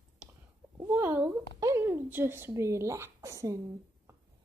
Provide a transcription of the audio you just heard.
Well, I'm just relaxing.